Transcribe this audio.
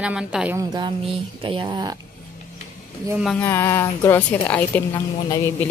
Naman tayong gami, kaya yung mga grocery item lang muna bibili.